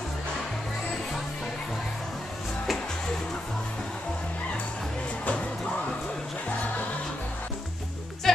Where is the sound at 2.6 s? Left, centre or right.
Centre.